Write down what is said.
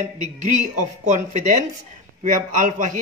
Degree of confidence. We have alpha here.